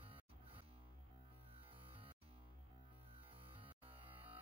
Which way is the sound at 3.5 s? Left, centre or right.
Centre.